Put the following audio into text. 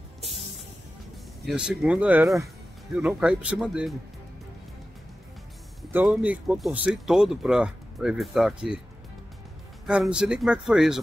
E a segunda era eu não cair por cima dele. Então eu me contorci todo para evitar que... Cara, não sei nem como é que foi isso.